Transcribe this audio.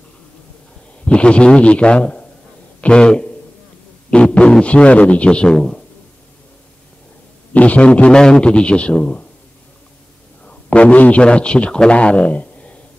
Il che significa che il pensiero di Gesù, i sentimenti di Gesù cominciano a circolare.